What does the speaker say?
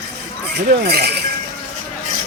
Nereye?